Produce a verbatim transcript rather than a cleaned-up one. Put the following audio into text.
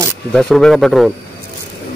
दस रुपये का पेट्रोल।